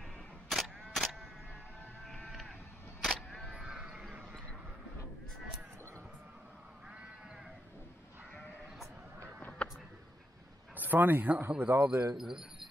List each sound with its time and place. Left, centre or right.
0.5 s single-lens reflex camera: centre
2.2 s sheep: centre
3.0 s single-lens reflex camera: centre
3.6 s a sound: centre
9.4 s a sound: centre
10.8 s speech: right
12.2 s speech: centre